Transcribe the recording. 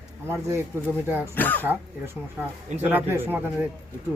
আমার যে একটু জমিটা সমস্যা, এটা সমস্যা আপনি সমাধানের একটু।